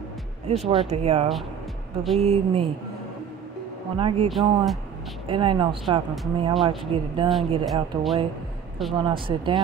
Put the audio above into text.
It's worth it, y'all. Believe me. When I get going, it ain't no stopping for me. I like to get it done, get it out the way. Because when I sit down,